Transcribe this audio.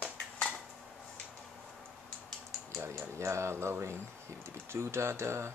Yada yada yada, loading, da da.